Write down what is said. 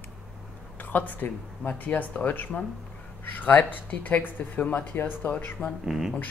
Trotzdem, Matthias Deutschmann schreibt die Texte für Matthias Deutschmann und